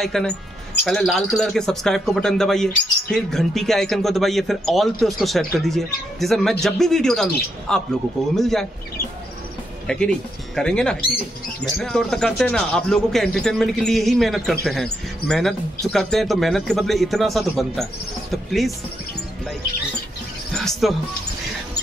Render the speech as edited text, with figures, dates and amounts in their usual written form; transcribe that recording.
Icon है, पहले लाल colour के सब्सक्राइब को बटन दबाइए, फिर घंटी के आइकन को दबाइए, फिर ऑल पे उसको सेट कर दीजिए, जिससे मैं जब भी वीडियो डालूं आप लोगों को वो मिल जाए। है कि नहीं? करेंगे ना? मेहनत तो करते हैं ना, आप लोगों के एंटरटेनमेंट के लिए ही मेहनत करते हैं। मेहनत करते हैं तो मेहनत के बदले इतना सा तो बनता है। तो प्लीज लाइक दोस्तों।